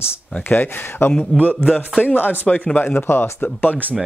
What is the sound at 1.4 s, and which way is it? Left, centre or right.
Speech, left.